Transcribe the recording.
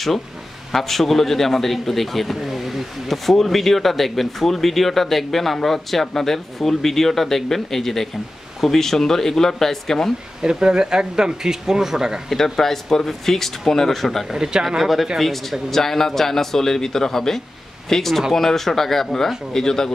Half শুগুলো যদি আমাদের একটু দেখিয়ে দিন। তো ফুল ভিডিওটা দেখবেন, ফুল ভিডিওটা দেখবেন, আমরা হচ্ছে আপনাদের ফুল ভিডিওটা দেখবেন। এই যে দেখেন খুবই সুন্দর। এগুলোর প্রাইস কেমন? এর প্রাইস একদম ফিক্সড 1500 টাকা। এটার প্রাইস পড়বে ফিক্সড 1500 টাকা, একেবারে ফিক্সড। চায়না সোলের ভিতরে হবে, ফিক্সড 1500 টাকা আপনারা এই জুতাগুলো।